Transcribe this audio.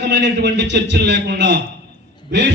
రకమైనటువంటి చర్చలు లేకుండా.